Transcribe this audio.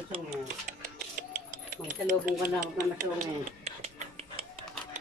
Masungit. Magsalubong ka na, huwag na masungit.